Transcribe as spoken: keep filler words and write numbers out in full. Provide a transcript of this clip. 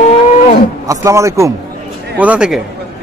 আসসালামু আলাইকুম, কোথা থেকে?